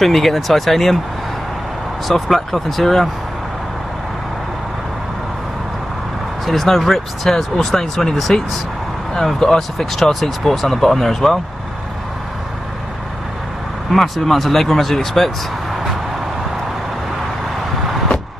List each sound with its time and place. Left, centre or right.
0.0 s speech: centre
2.0 s speech: centre
6.4 s speech: centre
13.9 s speech: centre